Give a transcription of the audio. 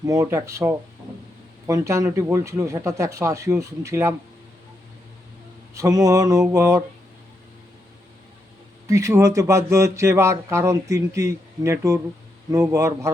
মোট 155টি বলছিল, সেটাতে 180ও শুনছিলাম। সমূহ নৌবহর পিছু হতে বাধ্য হচ্ছে এবার, কারণ তিনটি নেটোর নৌবহর ভারত।